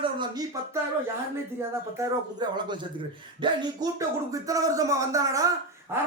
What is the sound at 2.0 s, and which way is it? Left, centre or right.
A man's voice, centre.